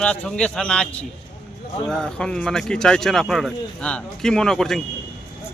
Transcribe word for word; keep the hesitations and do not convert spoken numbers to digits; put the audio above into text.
সঙ্গে থানা আছি। তো এখন মানে কি চাইছেন আপনারা? হ্যাঁ। কি মনে করছেন?